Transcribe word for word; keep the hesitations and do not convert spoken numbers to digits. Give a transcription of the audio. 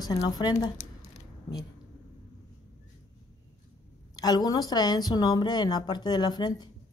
En la ofrenda. Miren. Algunos traen su nombre en la parte de la frente.